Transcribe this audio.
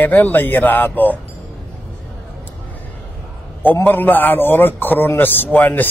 La yidhaahdo oo marna aan odhan karo waa.